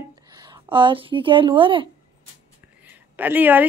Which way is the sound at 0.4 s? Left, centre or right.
Centre.